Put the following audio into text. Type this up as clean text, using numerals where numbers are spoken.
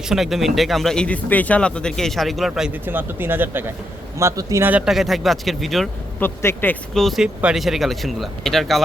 একদম ইনটেক। আমরা ঈদ স্পেশাল আপনাদেরকে এই শাড়িগুলোর প্রাইস দিচ্ছি মাত্র 3000 টাকায়। মাত্র 3000 টাকায় থাকবে আজকের ভিডিওর প্রত্যেকটা এক্সক্লুসিভ পার্টি শাড়ি কালেকশনগুলো। এটার কালার।